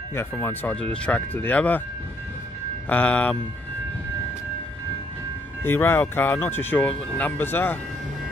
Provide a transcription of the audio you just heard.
You go from one side of the track to the other. The rail car, not too sure what the numbers are.